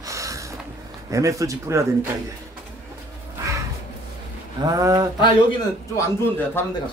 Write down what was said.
MSG 뿌려야 되니까 이게. 아, 여기는 좀 안 좋은데 다른 데 가자.